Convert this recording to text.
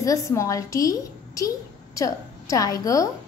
Is a small t, T, T, tiger.